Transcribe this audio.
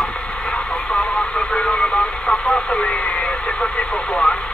On parlera un peu plus longuement, ça passe, mais c'est petit pour toi. Hein.